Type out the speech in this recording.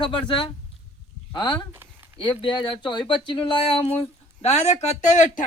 ખબર છે? હા, એ 2024-25 નું લાયા. હું ડાયરેક્ટ અત્યારે.